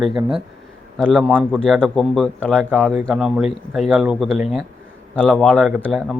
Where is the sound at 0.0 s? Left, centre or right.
Centre.